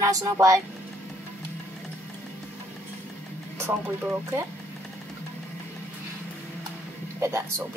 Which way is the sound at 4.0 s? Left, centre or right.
Right.